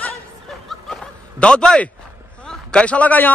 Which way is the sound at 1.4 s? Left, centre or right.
Centre.